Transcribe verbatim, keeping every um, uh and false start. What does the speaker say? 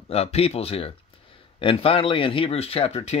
uh, peoples here. And finally, in Hebrews chapter ten,